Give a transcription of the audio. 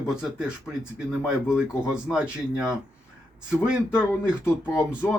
Бо це теж, в принципі, не має великого значення. Цвинтар у них тут, промзона.